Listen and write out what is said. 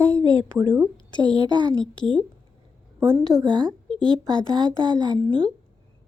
వేపుడు చేయడానికి ముందుగా ఈ పదార్థాలన్నీ.